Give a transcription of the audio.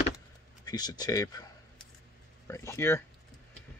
Piece of tape right here.